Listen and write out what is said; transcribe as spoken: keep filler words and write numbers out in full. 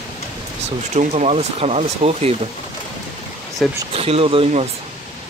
So Sturm kann man alles, kann alles hochheben. Selbst Grill oder irgendwas.